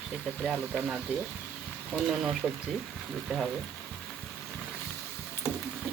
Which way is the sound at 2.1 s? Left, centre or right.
Centre.